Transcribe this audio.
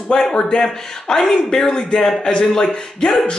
Wet or damp, I mean barely damp, as in like get a